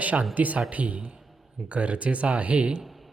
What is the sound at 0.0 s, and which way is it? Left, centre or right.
Speech, right.